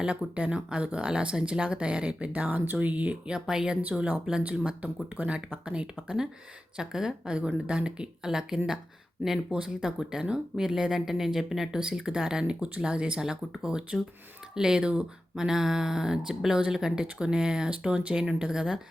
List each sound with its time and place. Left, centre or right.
0.5 s speech: right
3.2 s speech: right
7.3 s speech: right
12.5 s speech: right
13.1 s speech: centre